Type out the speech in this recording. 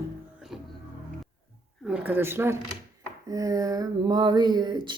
Arkadaşlar, mavi.